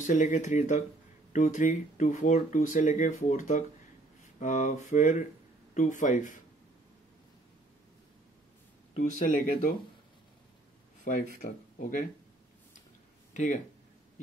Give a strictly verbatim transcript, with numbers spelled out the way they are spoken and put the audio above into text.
से लेके थ्री तक, two three, two four, two से लेके फोर तक, आ, फिर to five, to से लेके तो फाइव तक। ओके, ठीक है।